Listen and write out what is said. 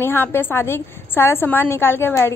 यहाँ पे सादिक सारा सामान निकाल के बैठ।